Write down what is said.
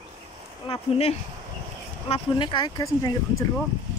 Labune kae, guys, jero.